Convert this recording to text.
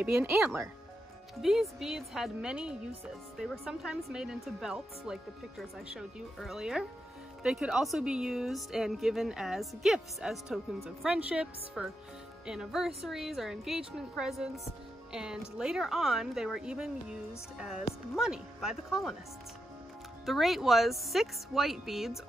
Maybe an antler. These beads had many uses. They were sometimes made into belts, like the pictures I showed you earlier. They could also be used and given as gifts, as tokens of friendships, for anniversaries or engagement presents, and later on they were even used as money by the colonists. The rate was 6 white beads.